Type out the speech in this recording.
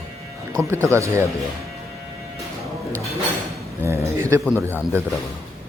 컴퓨터 가서 해야 돼요. 예, 휴대폰으로 잘 안 되더라고요.